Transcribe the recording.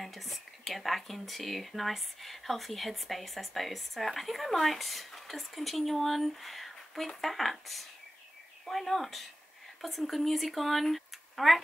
And just get back into nice healthy headspace, I suppose. So I think I might just continue on with that. Why not? Put some good music on. All right.